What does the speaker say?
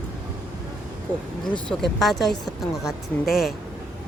꼭 물속에 빠져 있었던 것 같은데.